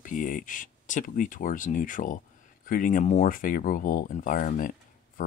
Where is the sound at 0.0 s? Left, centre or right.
Left.